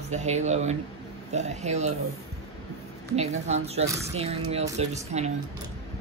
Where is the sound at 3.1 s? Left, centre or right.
Right.